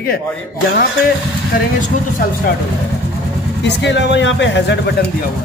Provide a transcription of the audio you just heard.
ठीक है, यहाँ पे करेंगे इसको तो सेल्फ स्टार्ट हो जाएगा। इसके अलावा यहाँ पे हैजर्ड बटन दिया हुआ है।